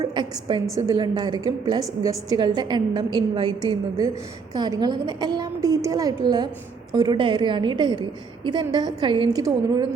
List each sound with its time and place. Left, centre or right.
0.0 s a woman's voice: centre